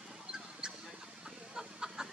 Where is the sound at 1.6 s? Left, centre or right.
Centre.